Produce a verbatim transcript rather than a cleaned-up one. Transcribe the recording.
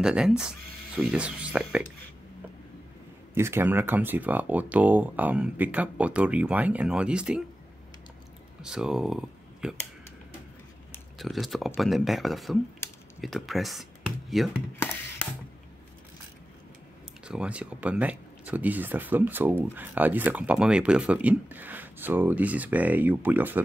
Lens, so you just slide back. This camera comes with a auto um, pickup, auto rewind and all these things. So yep. So just to open the back of the film, you have to press here. So once you open back, so this is the film. So uh, this is the compartment where you put your film in. So this is where you put your film.